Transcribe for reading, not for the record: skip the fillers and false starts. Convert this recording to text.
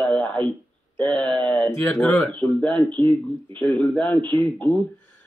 Leeyahay Diyaar garooba. Suldaankii guud.